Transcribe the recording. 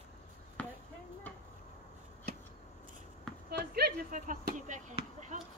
Backhand now. So it's good if I pass it to your backhand because it helps.